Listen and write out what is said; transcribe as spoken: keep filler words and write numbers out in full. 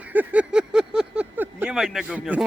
Nie ma innego wniosku.